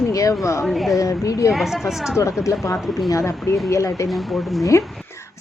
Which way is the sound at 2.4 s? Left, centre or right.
Left.